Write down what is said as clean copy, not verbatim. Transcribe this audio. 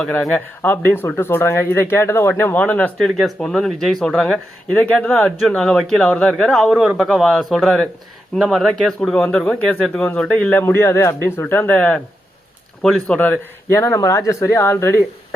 பார்க்குறாங்க அப்படின்னு சொல்லிட்டு சொல்றாங்க. இதை கேட்டதை உடனே வான நஷ்டீடு கேஸ் போடணும்னு விஜய் சொல்றாங்க. இதை கேட்டதான் அர்ஜுன் அங்கே வக்கீல் அவர் தான் இருக்காரு, அவரும் ஒரு பக்கம் சொல்றாரு, இந்த மாதிரி தான் கேஸ் கொடுக்க வந்திருக்கும், கேஸ் எடுத்துக்கோன்னு சொல்லிட்டு இல்லை முடியாது அப்படின்னு சொல்லிட்டு அந்த போலீஸ் சொல்றாரு. ஏன்னா நம்ம ராஜேஸ்வரி ஆல்ரெடி